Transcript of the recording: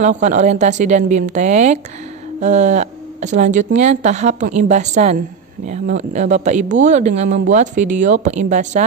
Melakukan orientasi dan BIMTEK. Selanjutnya tahap pengimbasan. Ya, Bapak Ibu dengan membuat video pengimbasan.